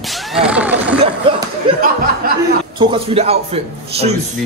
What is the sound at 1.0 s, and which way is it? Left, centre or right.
Speech, centre.